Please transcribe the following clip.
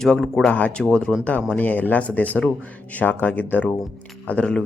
ನಿಜವಾಗ್ಲೂ ಕೂಡ ಆಚೆ ಹೋದರು ಅಂತ ಮನೆಯ ಎಲ್ಲ ಸದಸ್ಯರು ಶಾಕ್ ಆಗಿದ್ದರು. ಅದರಲ್ಲೂ.